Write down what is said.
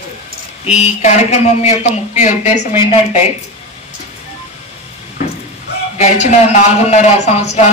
ఈ కార్యక్రమం యొక్క ముఖ్య ఉద్దేశం ఏంటంటే, గడిచిన 4.5 సంవత్సరాల.